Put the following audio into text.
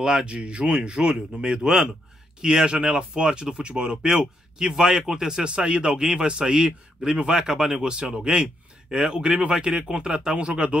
Lá de junho, julho, no meio do ano, que é a janela forte do futebol europeu, que vai acontecer saída, alguém vai sair, o Grêmio vai acabar negociando alguém, o Grêmio vai querer contratar um jogador.